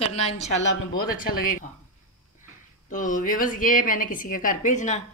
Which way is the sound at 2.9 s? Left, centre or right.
Left.